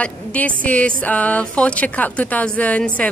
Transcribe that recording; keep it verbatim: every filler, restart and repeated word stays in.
This is uh, Fortune Cup twenty seventeen.